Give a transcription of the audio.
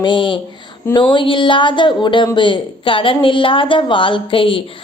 நோயில்லாத உடம்பு, கடன் இல்லாத வாழ்க்கை.